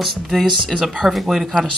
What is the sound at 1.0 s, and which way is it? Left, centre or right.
Speech, centre.